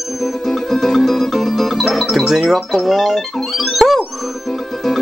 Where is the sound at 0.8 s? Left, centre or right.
Centre.